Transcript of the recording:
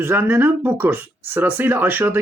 Düzenlenen bu kurs sırasıyla aşağıdaki